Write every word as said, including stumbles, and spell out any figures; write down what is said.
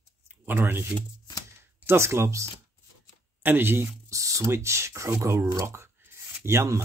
Water Energy, Dusclops, Energy Switch, Krokorok, Yanma.